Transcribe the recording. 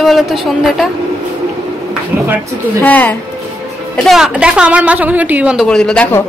বলো তো সন্ধ্যাটা? হ্যাঁ, এটা দেখো আমার মা সঙ্গে সঙ্গে টিভি বন্ধ করে দিল, দেখো।